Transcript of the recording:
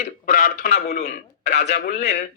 প্রার্থনা বলুন। রাজা বললেন,